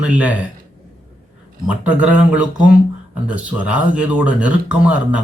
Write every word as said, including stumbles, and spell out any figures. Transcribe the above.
இல்லை, மற்ற கிரகங்களுக்கும் அந்த ராகுகேதுவோட நெருக்கமாக இருந்தாங்க.